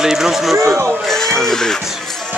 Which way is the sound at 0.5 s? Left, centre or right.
Right.